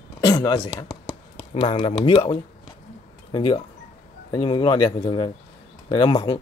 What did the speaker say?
Nó rẻ. Màng là bằng nhựa nhé, nhựa. Thế nhưng mà loa đẹp thì thường là nó mỏng.